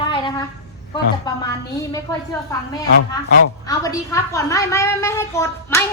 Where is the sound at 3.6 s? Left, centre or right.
Centre.